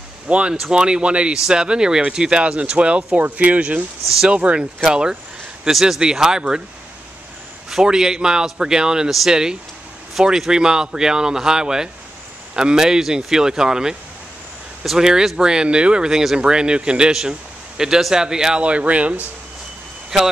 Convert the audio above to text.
120, 187. Here we have a 2012 Ford Fusion, silver in color. This is the hybrid. 48 miles per gallon in the city, 43 miles per gallon on the highway. Amazing fuel economy. This one here is brand new. Everything is in brand new condition. It does have the alloy rims. Color.